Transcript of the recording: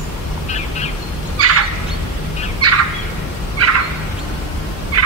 (no speech)